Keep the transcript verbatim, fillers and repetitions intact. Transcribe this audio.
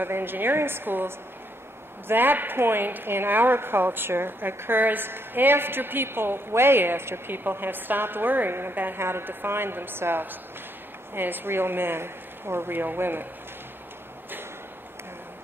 Of engineering schools, that point in our culture occurs after people, way after people have stopped worrying about how to define themselves as real men or real women.